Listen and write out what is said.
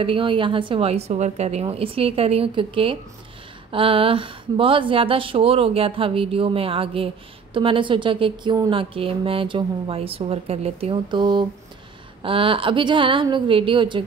रही हूँ, यहाँ से वॉइस ओवर कर रही हूँ, इसलिए कर रही हूँ क्योंकि बहुत ज़्यादा शोर हो गया था वीडियो में आगे, तो मैंने सोचा कि क्यों ना कि मैं जो हूँ वॉइस ओवर कर लेती हूँ। तो अभी जो है ना हम लोग रेडी हो चुके।